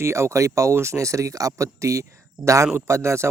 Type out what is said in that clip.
अवकाळी पाऊस, नैसर्गिक आपत्ती, धान उत्पादनाचा.